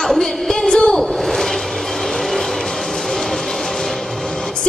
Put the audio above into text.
Huyện Tiên Du.